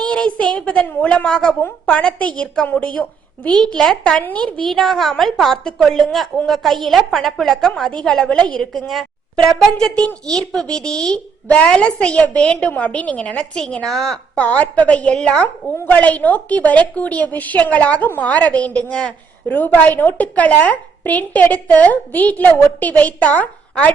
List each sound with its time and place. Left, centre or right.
0.0 s a woman's voice: centre
3.6 s a woman's voice: centre
4.7 s a woman's voice: centre
9.7 s a woman's voice: centre
14.3 s a woman's voice: centre